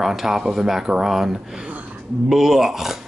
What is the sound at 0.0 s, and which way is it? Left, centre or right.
Speech, centre.